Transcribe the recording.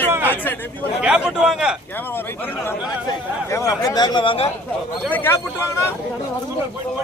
Gap விட்டு வாங்க. Camera அப்படியே பேக்ல வாங்க. கேப் விட்டு வாங்கண்ணா.